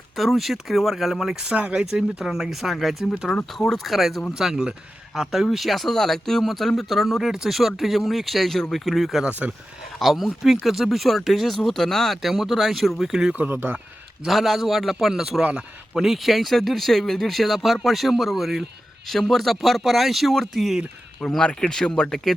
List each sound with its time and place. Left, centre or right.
0.2 s speech: centre
13.3 s speech: right
14.3 s speech: centre
15.4 s speech: centre
21.2 s speech: centre